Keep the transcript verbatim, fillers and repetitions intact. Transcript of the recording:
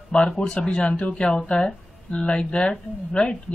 Barcode सभी जानते हो क्या होता है, like that, right.